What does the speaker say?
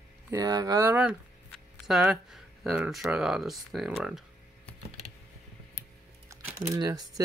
Yeah, I got that right. Sorry, I'm sure I got this name right. Yes.